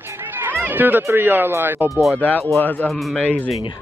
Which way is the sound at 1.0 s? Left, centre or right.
Right.